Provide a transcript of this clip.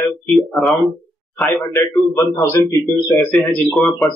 कि around 500 to 1000 peoples ऐसे हैं जिनको मैं।